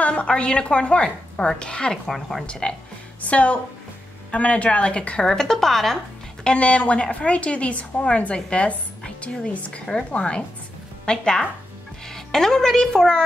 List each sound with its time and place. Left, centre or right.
0.0 s a woman's voice: left
2.0 s speech: centre
2.4 s a woman's voice: centre
6.4 s a woman's voice: left